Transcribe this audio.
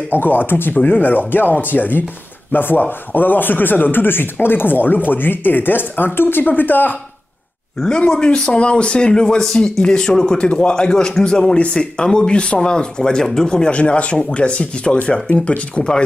Encore un tout petit peu mieux, mais alors garantie à vie. Ma foi, on va voir ce que ça donne tout de suite en découvrant le produit et les tests un tout petit peu plus tard. Le Mobius 120 OC, le voici, il est sur le côté droit. À gauche, nous avons laissé un Mobius 120, on va dire de première génération ou classique, histoire de faire une petite comparaison.